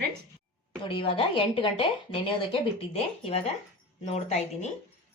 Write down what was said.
Friends ನೋಡಿ, ಇವಾಗ 8 ಗಂಟೆ ನೆನೆಯೋದಕ್ಕೆ ಬಿಟ್ಟಿದ್ದೆ. ಇವಾಗ ನೋಡ್ತಾ ಇದ್ದೀನಿ.